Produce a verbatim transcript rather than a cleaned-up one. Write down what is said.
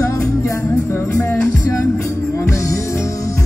Some got a mansion on the hill.